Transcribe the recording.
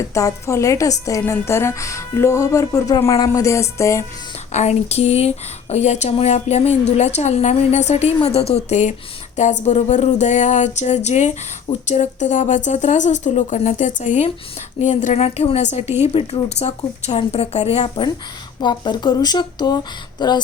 मिळतात, फॉलेट असतं आहे, नंतर लोह भरपूर प्रमाणामध्ये असतं आहे. आणखी याच्यामुळे आपल्या मेंदूला चालना मिळण्यासाठी मदत होते. त्याचबरोबर हृदयाच्या जे उच्च रक्तदाबाचा त्रास असतो लोकांना, त्याचाही नियंत्रणात ठेवण्यासाठीही बीटरूटचा खूप छान प्रकारे आपण वापर करू शकतो. तर.